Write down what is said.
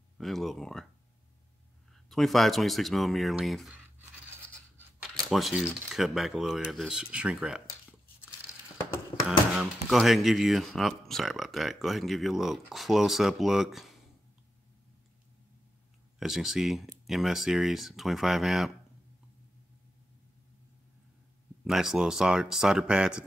A little more. 25, 26 millimeter length. Once you cut back a little bit of this shrink wrap. Go ahead and give you, oh, sorry about that. Go ahead and give you a little close-up look. As you can see, MS series, 25 amp. Nice little solder pads.